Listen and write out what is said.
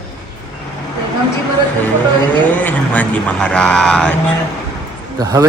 હનુમાનજી મહારાજ. તો હવે.